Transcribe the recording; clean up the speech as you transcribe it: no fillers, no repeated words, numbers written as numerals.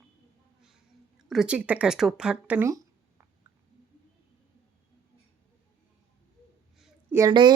ರುಚಿಗೆ ತಕ್ಕಷ್ಟು ಉಪ್ಪು ಹಾಕ್ತೀನಿ. ಎರಡೇ.